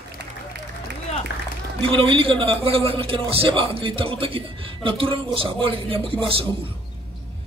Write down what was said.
Ni ko na wilika na Cakacaka na kena wase 4, qai talanoataki kina na turaga qo sa voleka ni yabaki 40.